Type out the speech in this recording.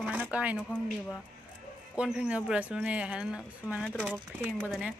ꯀꯃꯥꯏꯅ ꯀꯥꯏꯅꯣ ꯈꯪꯗꯦꯕ꯫ ꯀꯣꯟ ꯐꯦꯡꯅꯕ ꯕ꯭ꯔꯁꯇꯨꯅꯦ ꯍꯥꯏꯅ ꯁꯨꯃꯥꯏꯅ ꯇꯧꯔꯒ ꯐꯦꯡꯕꯗꯅꯦ꯫